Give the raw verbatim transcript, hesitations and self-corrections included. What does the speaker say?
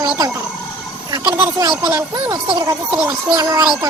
అయితే ఉంటారు. అక్కడ దర్శనం అయిపోయిన వెంటనే నెక్స్ట్ ఇక్కడికి వచ్చి శ్రీ లక్ష్మీ అమ్మవారు అయితే.